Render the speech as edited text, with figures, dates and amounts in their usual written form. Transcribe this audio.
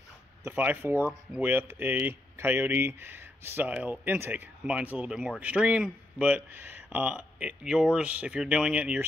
The 5.4 with a Coyote style intake. Mine's a little bit more extreme, but yours, if you're doing it and you're